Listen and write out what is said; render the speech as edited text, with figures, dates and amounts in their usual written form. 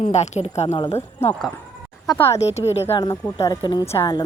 ഉണ്ടാക്കിയെടുക്കാമെന്നുള്ളത് നോക്കാം. അപ്പോൾ ആദ്യമായിട്ട് വീഡിയോ കാണുന്ന കൂട്ടുകാരൊക്കെ ഉണ്ടെങ്കിൽ ചാനൽ